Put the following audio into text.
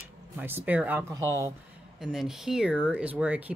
my spare alcohol, and then here is where I keep